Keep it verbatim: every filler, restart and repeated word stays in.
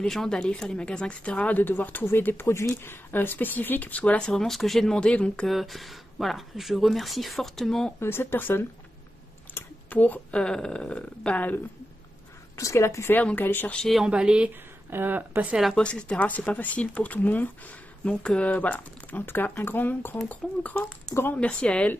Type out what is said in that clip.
Les gens d'aller faire les magasins, et cetera, de devoir trouver des produits euh, spécifiques, parce que voilà, c'est vraiment ce que j'ai demandé, donc euh, voilà, je remercie fortement euh, cette personne pour euh, bah, tout ce qu'elle a pu faire, donc aller chercher, emballer, euh, passer à la poste, et cetera. C'est pas facile pour tout le monde, donc euh, voilà, en tout cas, un grand, grand, grand, grand, grand merci à elle.